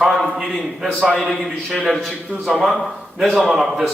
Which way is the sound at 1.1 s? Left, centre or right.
Centre.